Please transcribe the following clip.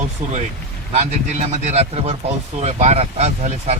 पाऊस सुरू आहे. नांदेड जिल्ह्यामध्ये रात्रभर पाऊस सुरू आहे. 12 तास झाले. सारखा.